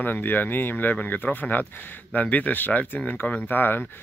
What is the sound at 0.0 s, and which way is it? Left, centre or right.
Speech, left.